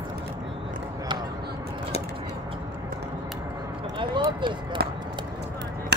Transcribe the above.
No. I love this car.